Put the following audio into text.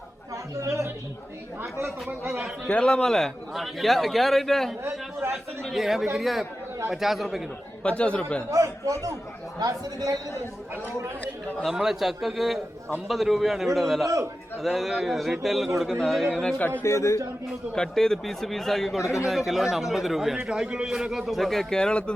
കേരള മാല ക്യാ റേറ്റ്? ये है बिक्री है 50 रुपए किलो। 50 രൂപ. നമ്മളെ ചക്കക്ക് 50 രൂപയാണ് ഇവിടെ വില. അതായത് റീറ്റെയിലിന് കൊടുക്കുന്ന, ഇങ്ങനെ കട്ട് ചെയ്ത് കട്ട് ചെയ്ത് പീസ് പീസാക്കി കൊടുക്കുന്ന കിലോന് 50 രൂപയാണ്. ഇതൊക്കെ കേരളത്തിൽ.